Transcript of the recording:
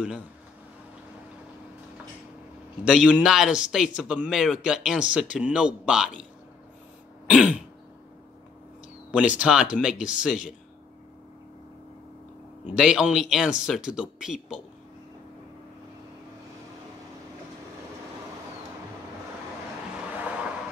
Na. The United States of America answer to nobody when it's time to make decision. They only answer to the people.